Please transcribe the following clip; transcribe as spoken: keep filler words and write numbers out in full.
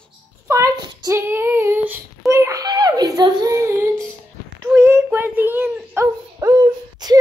Five stars. We have the Three guardian of Earth.